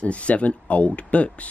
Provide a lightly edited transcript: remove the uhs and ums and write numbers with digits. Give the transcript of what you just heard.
And 7 old books.